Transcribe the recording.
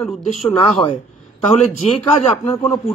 উদ্দেশ্য না হয়, তাহলে যে কাজ আপনার কোনো